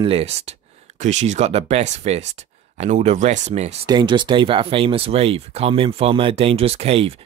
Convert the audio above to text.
List, 'cause she's got the best fist and all the rest missed. Dangerous Dave at a famous rave, coming from a dangerous cave.